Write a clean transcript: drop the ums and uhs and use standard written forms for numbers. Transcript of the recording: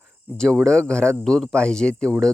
जेवढं घरात दूध पाहिजे तेवढं.